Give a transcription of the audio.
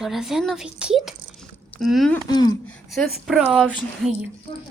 Резиновий кіт? Це справжній.